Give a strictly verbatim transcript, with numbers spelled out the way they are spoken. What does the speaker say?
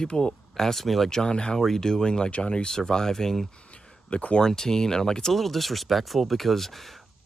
People ask me, like, John, how are you doing? Like, John, are you surviving the quarantine? And I'm like, it's a little disrespectful because